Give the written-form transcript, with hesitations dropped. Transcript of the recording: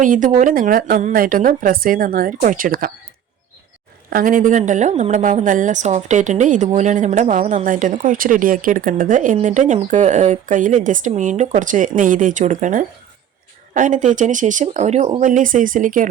ഇതുപോലെ നിങ്ങൾ നന്നായിട്ടൊന്ന് പ്രസ് ചെയ്ത് നന്നായിട്ട് കുഴച്ചെടുക്കാം. അങ്ങനെ ഇത് കണ്ടല്ലോ, നമ്മുടെ മാവ് നല്ല സോഫ്റ്റ് ആയിട്ടുണ്ട്. ഇതുപോലെയാണ് നമ്മുടെ മാവ് നന്നായിട്ടൊന്ന് കുഴച്ച് റെഡിയാക്കി എടുക്കേണ്ടത്. എന്നിട്ട് നമുക്ക് കയ്യിൽ ജസ്റ്റ് വീണ്ടും കുറച്ച് നെയ്യ് തേച്ച് കൊടുക്കുകയാണ്. അങ്ങനെ തേച്ചതിന് ശേഷം ഒരു വലിയ സൈസിലേക്ക്.